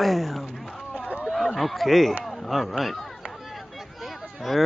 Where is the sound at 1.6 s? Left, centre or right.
Centre.